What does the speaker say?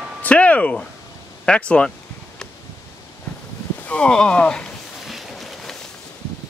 2. Excellent. Oh.